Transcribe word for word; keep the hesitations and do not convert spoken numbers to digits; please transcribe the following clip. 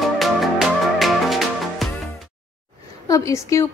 अब इसके ऊपर।